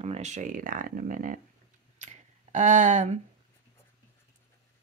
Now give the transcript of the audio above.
I'm going to show you that in a minute.